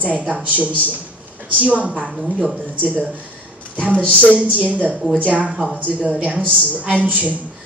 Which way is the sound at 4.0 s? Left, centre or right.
Left.